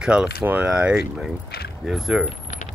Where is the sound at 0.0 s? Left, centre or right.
Centre.